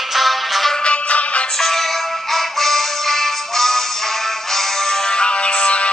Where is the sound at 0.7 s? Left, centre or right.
Left.